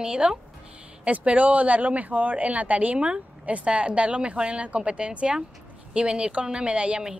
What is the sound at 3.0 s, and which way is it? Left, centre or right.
Speech, right.